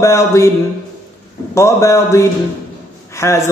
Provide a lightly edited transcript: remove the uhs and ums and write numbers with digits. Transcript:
কবাদিন কবাদিন, হা।